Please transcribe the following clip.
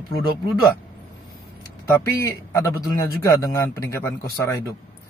2022. Tapi ada betulnya juga dengan peningkatan kos sara hidup.